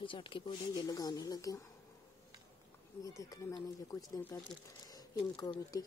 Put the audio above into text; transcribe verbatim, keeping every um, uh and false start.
चट के पौधे ये लगाने लगे। ये देख लें, मैंने ये कुछ दिन पहले इनको मिट्टी।